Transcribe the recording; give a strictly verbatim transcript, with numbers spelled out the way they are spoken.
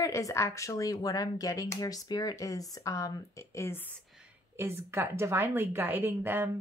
Is actually what I'm getting here. Spirit is, um, is, is gu- divinely guiding them.